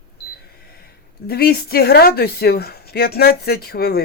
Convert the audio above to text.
200 градусів 15 хвилин.